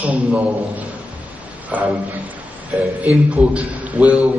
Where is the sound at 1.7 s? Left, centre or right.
Right.